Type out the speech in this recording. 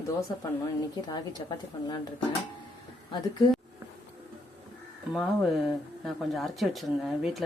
தோசை பண்ணோம். இன்றைக்கி ராகி சப்பாத்தி பண்ணலான் இருக்கேன். அதுக்கு மாவு நான் கொஞ்சம் அரைச்சி வச்சுருந்தேன் வீட்டில்.